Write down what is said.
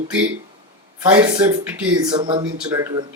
Fire సేఫ్టీకి సంబంధించినటువంటి.